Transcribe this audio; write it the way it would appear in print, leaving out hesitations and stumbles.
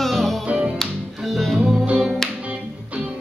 Hello.